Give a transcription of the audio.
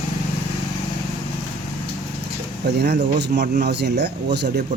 பார்த்தீங்கன்னா இந்த ஓஸ் மாட்டணும்னு அவசியம் இல்லை, ஓஸ் அப்படியே போட்டு.